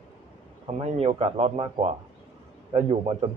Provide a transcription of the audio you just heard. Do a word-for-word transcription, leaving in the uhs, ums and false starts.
ทำให้มีโอกาสรอดมากกว่า และอยู่มาจน